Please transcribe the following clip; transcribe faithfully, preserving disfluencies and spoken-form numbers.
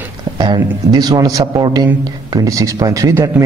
And this one is supporting twenty-six point three, that means.